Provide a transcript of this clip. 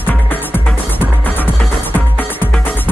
(no speech)